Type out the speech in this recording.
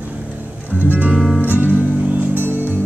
(no speech)